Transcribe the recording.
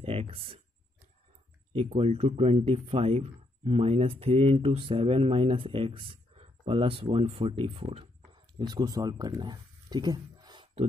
X equal to 25 minus 3 into 7 minus x plus 144, इसको solve करना है, ठीक है। तो।